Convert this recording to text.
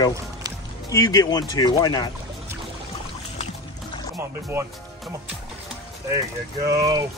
You get one too, why not? Come on, big boy, come on. There you go.